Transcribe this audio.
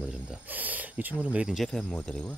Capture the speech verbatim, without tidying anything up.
모델입니다. 이 친구는 Made in Japan 모델이고요.